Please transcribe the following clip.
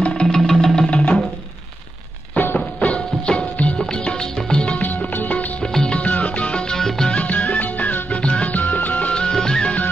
(no speech)